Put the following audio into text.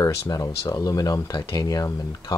Ferrous metals, so aluminum, titanium, and copper.